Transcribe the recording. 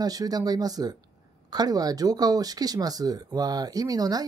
な集団がいます。彼は浄化を指揮しますは意味のない。